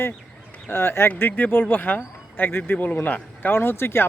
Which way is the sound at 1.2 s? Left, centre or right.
Left.